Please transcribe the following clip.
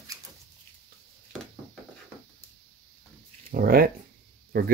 All right, we're good.